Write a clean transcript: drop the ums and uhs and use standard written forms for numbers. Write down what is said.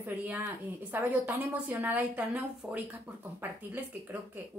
Estaba yo tan emocionada y tan eufórica por compartirles que creo que